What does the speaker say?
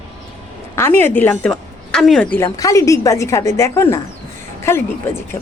আমিও দিলাম তো, আমিও দিলাম। খালি ডিগবাজি খাবে, দেখো না, খালি ডিগবাজি খাবে।